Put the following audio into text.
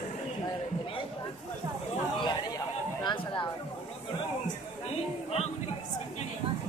France वाला।